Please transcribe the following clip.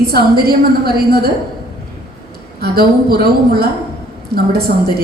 ഈ സൗന്ദര്യം എന്ന് പറയുന്നത് അകവും പുറവുമുള്ള നമ്മുടെ സൗന്ദര്യം.